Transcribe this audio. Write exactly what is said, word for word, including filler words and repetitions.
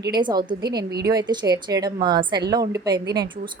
Days అవుతుంది. నేను video అయితే షేర్ చేయడం సెల్లో ఉండిపోయింది, నేను చూసుకో.